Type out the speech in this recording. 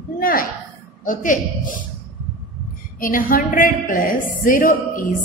9. Okay. In a hundred place, 0 is.